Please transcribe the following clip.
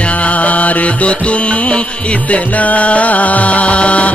प्यार दो तुम इतना।